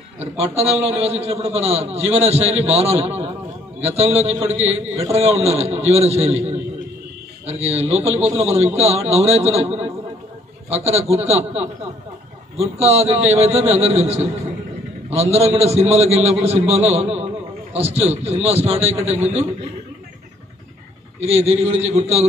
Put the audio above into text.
మరి పట్టణంలో నివసించినప్పుడు మన జీవన శైలి మారాలి. గతంలోకి ఇప్పటికీ బెటర్గా ఉండాలి జీవన శైలి. మరి లోపలికి పోతున్నా మనం ఇంకా డౌన్ అవుతున్నాం. పక్కన గుట్కా తింటే ఏమైతే మీ అందరికీ తెలుసు. మనందరం కూడా సినిమాలకు వెళ్ళినప్పుడు సినిమాలో first cinema start అయ్యే కంటే ముందు ఇది దీని గురించి గుట్కా.